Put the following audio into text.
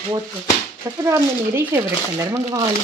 वो तो ज़फ़र ने मेरे ही फेवरेट कलर मंगवा।